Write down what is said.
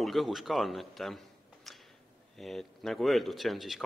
Kõhus ka on, et nagu öeldud, see on siis.